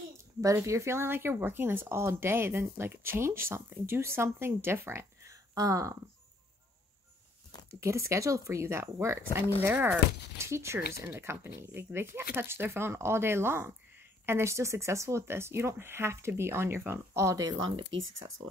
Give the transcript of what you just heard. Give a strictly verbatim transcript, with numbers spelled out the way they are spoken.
But if you're feeling like you're working this all day, then like change something, do something different. Um, get a schedule for you that works. I mean, there are teachers in the company. Like, they can't touch their phone all day long, and they're still successful with this. You don't have to be on your phone all day long to be successful.